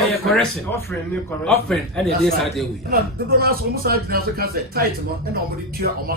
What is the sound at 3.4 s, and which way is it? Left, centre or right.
Speech, right.